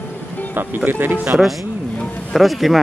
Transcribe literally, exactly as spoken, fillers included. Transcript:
Tak pikir tadi sama Terus ini. Terus gimana?